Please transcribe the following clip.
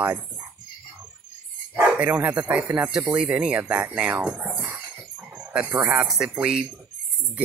They don't have the faith enough to believe any of that now. But perhaps if we